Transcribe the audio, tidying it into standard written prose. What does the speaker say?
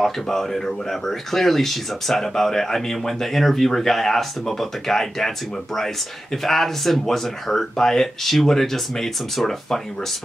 About it or whatever. Clearly she's upset about it. I mean, when the interviewer guy asked him about the guy dancing with Bryce, if Addison wasn't hurt by it, she would have just made some sort of funny response.